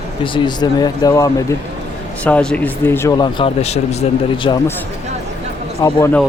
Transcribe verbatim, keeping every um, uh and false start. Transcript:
Bizi izlemeye devam edin. Sadece izleyici olan kardeşlerimizden de ricamız abone.